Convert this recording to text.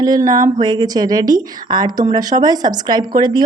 নাম হয়ে গেছে রেডি। আর তোমরা সবাই সাবস্ক্রাইব করে দিও।